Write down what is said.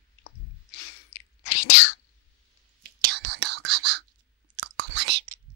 それじゃあ、今日の動画はここまで。